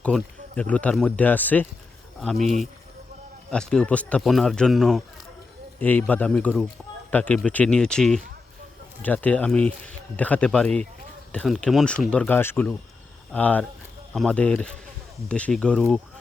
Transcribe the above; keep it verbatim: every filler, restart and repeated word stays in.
এগুলো তার মধ্যে আছে। আমি আজকে উপস্থাপনার জন্য এই বাদামি গরুটাকে বেছে নিয়েছি, যাতে আমি দেখাতে পারি। দেখেন কেমন সুন্দর ঘাসগুলো। আর আমাদের দেশি গরু।